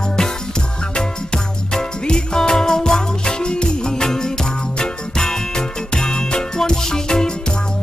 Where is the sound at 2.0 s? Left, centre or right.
Centre.